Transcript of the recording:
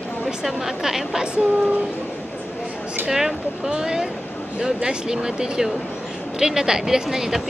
Bersama Akak and Pak Su. Sekarang pukul 12.57. Train dah tak ada dah sebenarnya, tapi